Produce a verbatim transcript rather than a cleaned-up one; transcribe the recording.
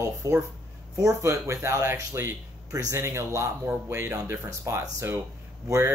Whole fore, forefoot without actually presenting a lot more weight on different spots. So where